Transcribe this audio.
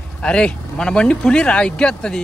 అరే మన బండి పులి రా, ఇగ్గేస్తుంది.